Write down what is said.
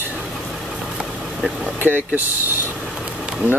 Nick Markakis.